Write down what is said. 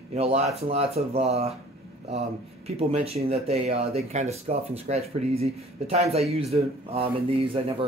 You know, lots and lots of people mentioning that they can kind of scuff and scratch pretty easy. The times I used it in these, I never